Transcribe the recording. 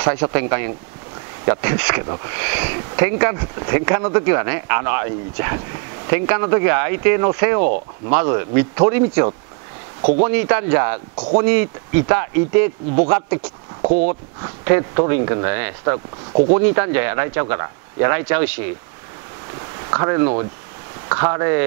最初転換やってるんですけど、転換の時はね、じゃあ転換の時は相手の線をまず通り道を、ここにいたんじゃ、ここにいてボカってこう手取りに行くんだよね。そしたらここにいたんじゃやられちゃうから、やられちゃうし、彼